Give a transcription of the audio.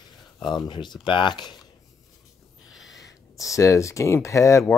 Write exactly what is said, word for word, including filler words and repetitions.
Um, here's the back. It says gamepad.